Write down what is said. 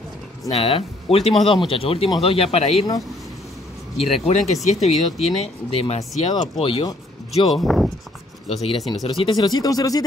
Nada. Últimos dos, muchachos. Últimos dos ya para irnos. Y recuerden que si este video tiene demasiado apoyo, yo lo seguiré haciendo. 07, 07, 107.